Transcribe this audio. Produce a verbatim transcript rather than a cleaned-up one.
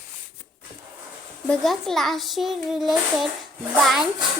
बघा, क्लासशी related bench.